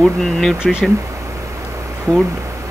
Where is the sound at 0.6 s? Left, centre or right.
Centre.